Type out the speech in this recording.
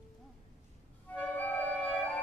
(no speech)